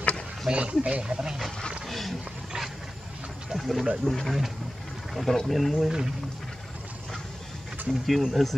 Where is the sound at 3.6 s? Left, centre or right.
Centre.